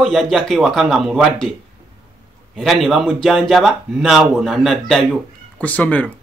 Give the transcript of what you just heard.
Yajjako ewaka nga mulwadde era ne bamujjanjaba n'awona n'addayo. Ku ssomero.